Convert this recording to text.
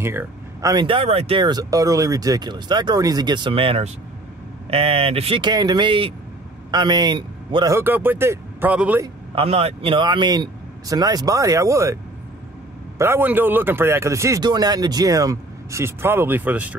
Here. I mean, that right there is utterly ridiculous. That girl needs to get some manners. And if she came to me, I mean, would I hook up with it? Probably. I'm not, you know, I mean, it's a nice body, I would. But I wouldn't go looking for that, because if she's doing that in the gym, she's probably for the street.